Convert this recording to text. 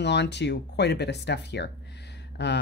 On to quite a bit of stuff here.